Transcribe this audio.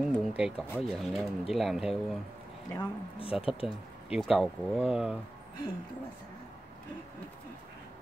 Buông cây cỏ giờ thành ra mình chỉ làm theo sở thích thôi, yêu cầu của.